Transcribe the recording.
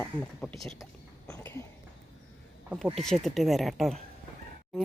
നമുക്ക് പൊട്ടിച്ചെടുക്കാം. ഓക്കെ, അപ്പം പൊട്ടിച്ചെടുത്തിട്ട് വരാം കേട്ടോ.